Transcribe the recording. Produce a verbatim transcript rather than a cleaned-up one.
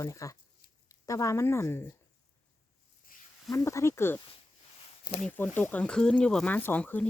นี่ค่ะ แต่ว่ามันนั่น มันบ่ทันได้เกิด บัดนี้ฝนตกกลางคืนอยู่ประมาณสองคืน.